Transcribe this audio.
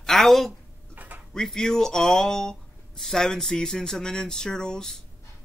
I will review all 7 seasons of the Ninja Turtles.